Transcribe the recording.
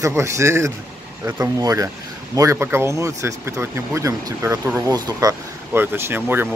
Это бассейн, это море. Море пока волнуется, испытывать не будем. Температуру воздуха, ой, точнее, море мы